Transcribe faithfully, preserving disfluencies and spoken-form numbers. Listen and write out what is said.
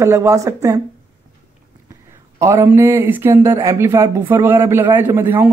लगवा सकते हैं। और हमने इसके अंदर एम्पलीफायर बूफर वगैरह भी लगाए जो मैं दिखाऊंगा।